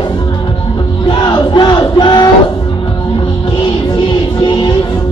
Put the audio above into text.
Girls, girls, girls! Kids, kids, kids!